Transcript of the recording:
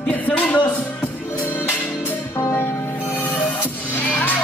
10 segundos.